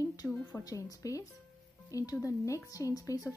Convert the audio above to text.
2 for chain space, into the next chain space of